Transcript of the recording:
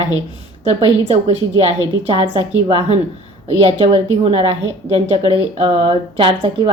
आहे. तर पहिली चौकशी जी आहे ती चारचाकी वाहन याच्यावरती होणार आहे. ज्यांच्याकडे चारचाकी.